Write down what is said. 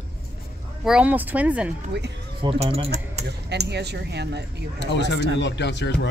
We're almost twinsin'. Four time. Yep. And he has your hand that you had. I was having you look downstairs where.